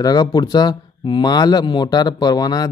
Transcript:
तर बघा पुढचा माल मोटार परवाना.